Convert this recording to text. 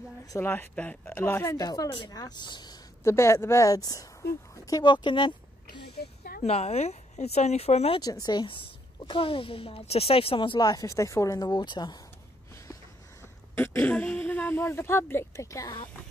It's a life belt. A life belt. Following us? The birds. Keep walking then. Can I just down? No, it's only for emergencies. What kind of emergency? To save someone's life if they fall in the water. Can even a member of the public pick it up?